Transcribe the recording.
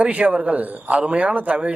மகரிஷி அவர்கள் அருமையான தமிழ்.